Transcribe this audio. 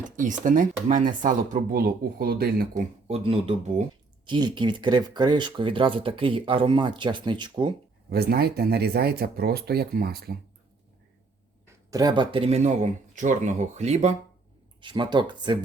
Істини. В мене сало пробуло у холодильнику одну добу. Тільки відкрив кришку, відразу такий аромат часничку. Ви знаєте, нарізається просто як масло. Треба терміново чорного хліба, шматок цибулі.